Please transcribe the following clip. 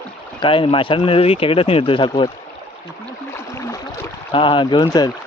काय माशांना नेतो की खेकड्याच नाही नेतो ठाकूर? हा हा, घेऊन चल.